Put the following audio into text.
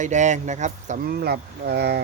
แดงนะครับสำหรับ